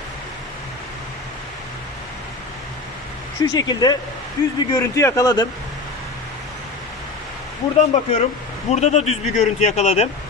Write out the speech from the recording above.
Şu şekilde düz bir görüntü yakaladım. Buradan bakıyorum. Burada da düz bir görüntü yakaladım.